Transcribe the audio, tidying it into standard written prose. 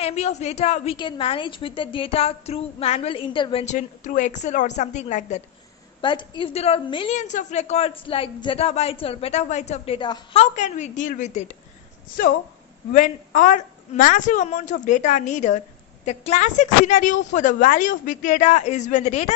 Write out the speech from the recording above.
MB of data we can manage with the data through manual intervention through Excel or something like that. But if there are millions of records like zettabytes or petabytes of data, how can we deal with it? So when our massive amounts of data are needed, the classic scenario for the value of big data is when the data